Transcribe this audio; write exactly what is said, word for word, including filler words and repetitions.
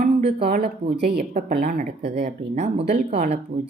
நான்கு கால பூஜை எப்பப்பெல்லாம் நடக்குது அப்படின்னா, முதல் கால பூஜை.